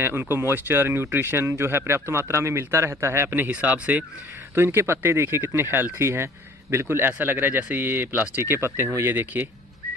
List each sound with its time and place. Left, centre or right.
0.0 s speech: right
4.6 s speech: right